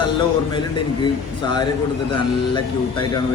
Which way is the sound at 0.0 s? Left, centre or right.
Centre.